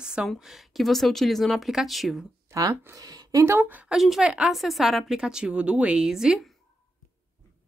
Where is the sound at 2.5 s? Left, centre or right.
Right.